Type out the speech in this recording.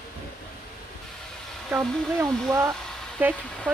Tabouret en bois teck.